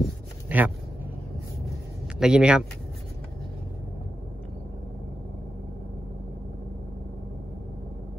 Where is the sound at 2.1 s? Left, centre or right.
Centre.